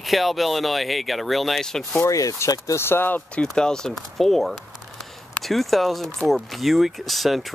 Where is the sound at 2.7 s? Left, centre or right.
Left.